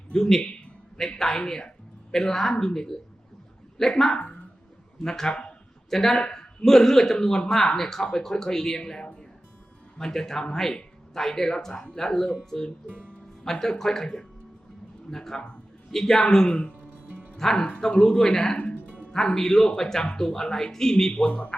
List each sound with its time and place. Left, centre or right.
0.1 s speech: centre
4.2 s a sound: left
5.0 s speech: centre
8.8 s a sound: centre
10.0 s speech: centre
16.5 s speech: left
17.3 s speech: centre
21.2 s speech: left